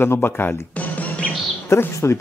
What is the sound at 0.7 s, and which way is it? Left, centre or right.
Music, left.